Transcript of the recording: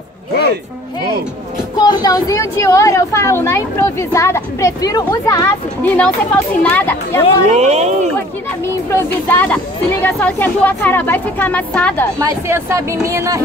Hey. Cordãozinho de ouro, eu falo na improvisada. Prefiro usar afro e não ser falso em nada. E agora eu sigo aqui na minha improvisada. Se liga só que a tua cara vai ficar amassada. Mas cê sabe, mina.